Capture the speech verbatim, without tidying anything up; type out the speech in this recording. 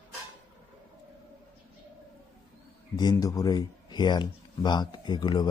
দিন দুপুরেই শিয়াল, বাঘ এগুলো।